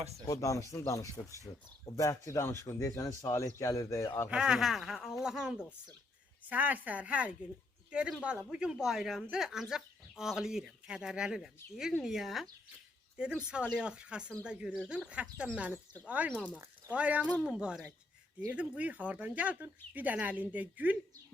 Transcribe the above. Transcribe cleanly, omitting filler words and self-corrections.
O danışsın, danışığı düşsün. O bərkçi danışqın deyirsən, Salih gəlirdi arxasından. Hə, Allah and olsun. Səhər-səhər hər gün dedim bala, bu gün bayramdır, ancaq ağlayıram, kədərlənirəm. Deyir, niyə? Dedim Salih arxasında görürdün, xəttdən məni tutub. Ay mama, bayramın mübarək. Deyirdim, bu hardan gəldin? Bir dənə əlində gül.